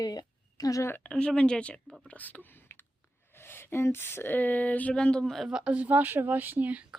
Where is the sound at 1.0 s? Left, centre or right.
Centre.